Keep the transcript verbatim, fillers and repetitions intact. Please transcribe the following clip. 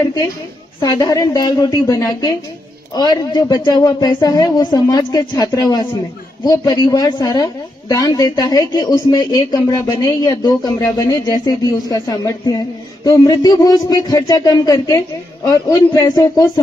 करके साधारण दाल रोटी बना के और जो बचा हुआ पैसा है वो समाज के छात्रावास में वो परिवार सारा दान देता है कि उसमें एक कमरा बने या दो कमरा बने, जैसे भी उसका सामर्थ्य है। तो मृत्यु भोज पे खर्चा कम करके और उन पैसों को।